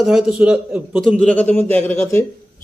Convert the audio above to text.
হয়তো সূরা প্রথম দু রাকাতের মধ্যে এক রাকাতে।